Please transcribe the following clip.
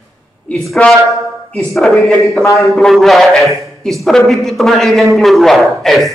इसका इस तरफ एरिया कितना इंक्लोज हुआ है, एस, इस तरफ भी कितना एरिया इंक्लोज हुआ है, एस।